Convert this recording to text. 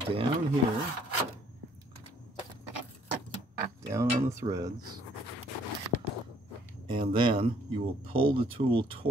Down here, down on the threads, and then you will pull the tool